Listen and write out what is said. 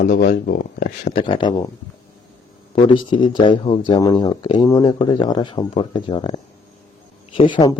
ভালোবাসবো, একসাথে কাটাবো, পরিস্থিতি যাই হোক যেমনই হোক, এই মনে করে যারা সম্পর্কে জড়ায়, সেই সম্পর্ক।